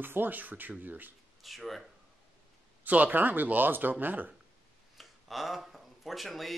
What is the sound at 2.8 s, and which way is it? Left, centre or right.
Speech, right.